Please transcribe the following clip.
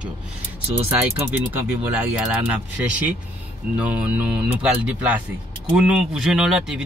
So sa e kanpe nou kanpe bò lari a la, n ap chèche, nou pral deplase. Kou nou jwenn yon lòt epi.